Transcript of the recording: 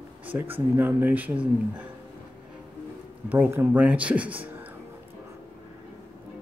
Sects and denominations and broken branches.